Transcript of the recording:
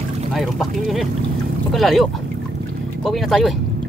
Mayroon pa. Yun. Huwag kang lalayo. Pauwi na tayo eh.